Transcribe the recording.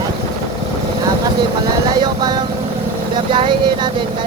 Kasi malalayo pa yung biyabiyahin natin.